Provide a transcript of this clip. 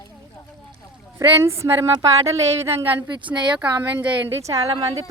Friends, మరి మా పాటలు ఏ విధంగా అనిపించినాయో కామెంట్ చేయండి. చాలామంది.